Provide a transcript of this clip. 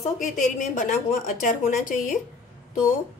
सरसों के तेल में बना हुआ अचार होना चाहिए। तो।